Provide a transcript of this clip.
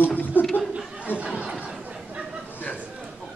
Yes.